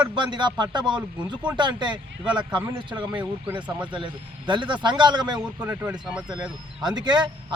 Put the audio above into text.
ఇబ్బందిగా పట్టభవలు గుంజుకుంటా అంటే ఇవాళ కమ్యూనిస్టులుగా మేము ఊరుకునే సమస్య లేదు, దళిత సంఘాలుగా మేము ఊరుకునేటువంటి సమస్య లేదు. అందుకే.